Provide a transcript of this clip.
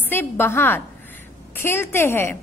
से बाहर खेलते हैं।